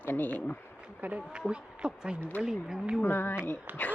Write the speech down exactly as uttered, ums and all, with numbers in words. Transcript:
กันเอง ก็ได้ อุ้ยตกใจนึกว่าลิงนั่งอยู่ ไม่